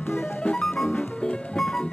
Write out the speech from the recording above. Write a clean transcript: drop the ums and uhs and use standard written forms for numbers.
(no speech)